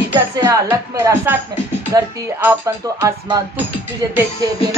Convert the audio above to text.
जैसे अलग मेरा साथ में, धरती आपन तो आसमान तू, तुझे देखे बिना।